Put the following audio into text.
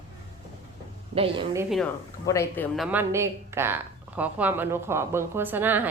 ได้หยังเด้พี่น้อง ก็บ่ได้เติมน้ำมันเด้ กะขอความอนุเคราะห์เบิ่งโฆษณาให้